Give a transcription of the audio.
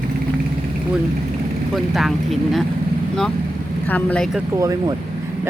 คุณ คนต่างถิ่นนะเนาะทำอะไรก็กลัวไปหมด